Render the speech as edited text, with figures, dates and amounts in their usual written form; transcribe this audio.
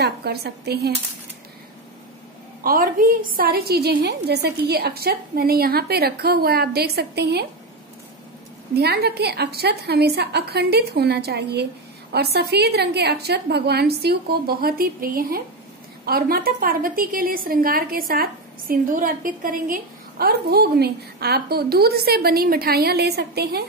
जाप कर सकते हैं। और भी सारी चीजें हैं, जैसा कि ये अक्षत मैंने यहाँ पे रखा हुआ है, आप देख सकते हैं। ध्यान रखें, अक्षत हमेशा अखंडित होना चाहिए और सफेद रंग के अक्षत भगवान शिव को बहुत ही प्रिय हैं। और माता पार्वती के लिए श्रृंगार के साथ सिंदूर अर्पित करेंगे और भोग में आप दूध से बनी मिठाइयां ले सकते हैं।